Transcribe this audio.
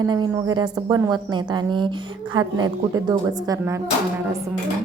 नवीन वगैरे असं बनवत नाहीत आणि खात नाहीत, कुठे दोघंच करणार खाणार असं म्हणून.